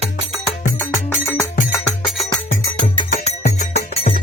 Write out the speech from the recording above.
(no speech)